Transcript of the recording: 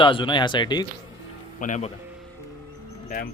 अजून ह्या साईडीक, पण हे बघा डॅम.